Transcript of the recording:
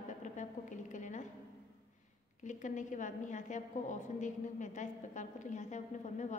Wallpaper पे आपको click कर लेना है। क्लिक करने के बाद में यहाँ से आपको ऑप्शन देखने को मिलता है इस प्रकार का। तो यहाँ से आप अपने फ़ोन में।